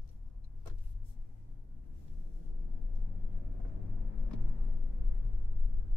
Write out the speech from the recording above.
(no speech)